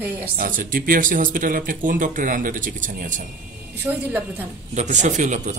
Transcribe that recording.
হয়ে আসছি। আচ্ছা, ডিপিআরসি হসপিটালে আপনি কোন ডক্টরের আন্ডারে চিকিৎসা নিয়েছেন? শহীদুল্লাহ প্রধান। ডক্টর শফিউল্লাহ প্রধান।